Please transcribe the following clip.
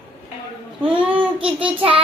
किती छान.